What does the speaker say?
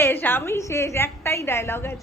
আমি শেষ, একটাই ডায়লগ আছে।